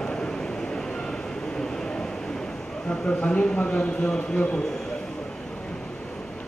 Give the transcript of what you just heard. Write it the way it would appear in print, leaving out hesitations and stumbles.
Doctor Sanjay Kumar గారిని చేయవలసిందిగా కోరుతున్నాను.